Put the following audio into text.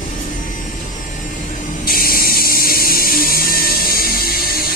(no speech)